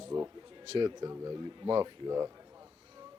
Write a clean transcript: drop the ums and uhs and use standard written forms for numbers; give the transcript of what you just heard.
Çeteler, mafya.